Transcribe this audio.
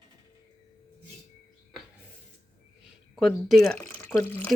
కొద్దిగా కొద్ది.